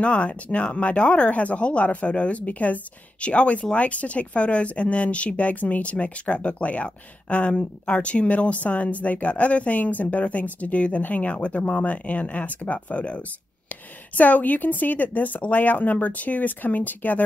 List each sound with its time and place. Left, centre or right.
0.0 s speech: left